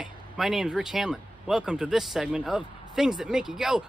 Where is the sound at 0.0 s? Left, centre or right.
Centre.